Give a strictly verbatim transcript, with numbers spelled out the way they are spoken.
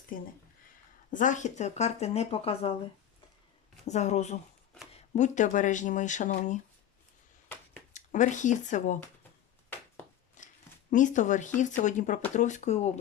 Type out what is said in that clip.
Частини. Захід карти не показали загрозу. Будьте обережні, мої шановні. Верхівцево. Місто Верхівцево Дніпропетровської області.